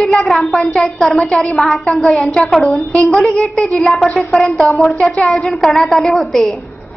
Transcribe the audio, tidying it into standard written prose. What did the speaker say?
जिल्हा ग्रामपंचायत कर्मचारी महासंघ यांच्याकडून हिंगोली गेट ते जिल्हा परिषदपर्यंत मोर्चाचे आयोजन करण्यात आले होते.